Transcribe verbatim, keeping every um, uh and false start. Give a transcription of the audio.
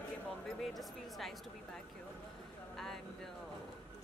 Bombay में। It just feels nice to be back here and.